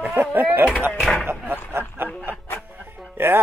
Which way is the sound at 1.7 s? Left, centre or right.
Right.